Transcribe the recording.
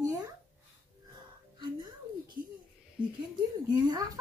Yeah? I know you can. You can do it. Give me a high.